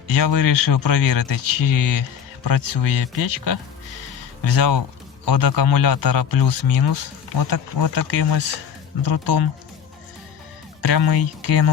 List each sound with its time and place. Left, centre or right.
0.1 s speech: left
10.8 s speech: left